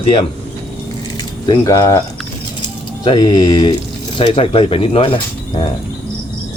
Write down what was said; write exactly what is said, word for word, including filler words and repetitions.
เทียม ถึงกะ ใส่ ใส่ใส่ไกลไปนิดน้อยนะอ่า